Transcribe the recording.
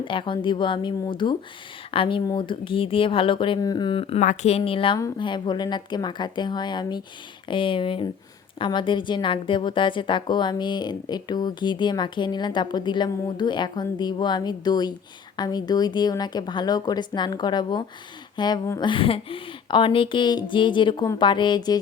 এখন দিব আমি মধু। আমি মধু ঘি দিয়ে ভালো করে মাখিয়ে নিলাম। হ্যাঁ, ভোলেনাথকে মাখাতে হয়। আমি আমাদের যে নাগ দেবতা আছে তাকেও আমি একটু ঘি দিয়ে মাখিয়ে নিলাম। তারপর দিলাম মধু। এখন দিব আমি দই। আমি দই দিয়ে ওনাকে ভালো করে স্নান করাবো। হ্যাঁ, অনেকেই যে যেরকম পারে, যে।